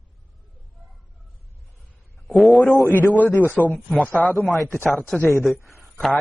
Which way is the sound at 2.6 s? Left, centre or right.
Left.